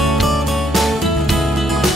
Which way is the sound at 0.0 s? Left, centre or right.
Centre.